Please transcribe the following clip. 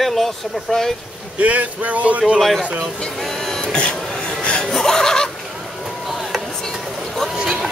Their loss, I'm afraid. Yes, we're all Talk to you all later. Ourselves.